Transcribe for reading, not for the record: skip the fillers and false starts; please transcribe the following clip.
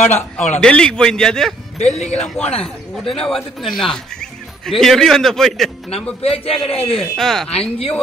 அவ்வளோ. டெல்லிக்கு போயிருந்தியா? அது டெல்லிக்கெல்லாம் போனேன், உடனே வந்துட்டு. எப்படி வந்த போயிட்டு? நம்ம பேச்சே கிடையாது. அங்கேயும்.